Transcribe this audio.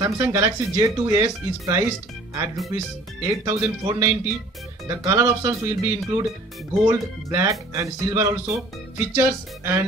Samsung Galaxy J2s is priced at rupees 8,490. The color options will be include gold, black and silver also. Features and